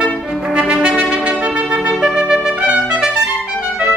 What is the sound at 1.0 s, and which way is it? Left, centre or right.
Music, centre.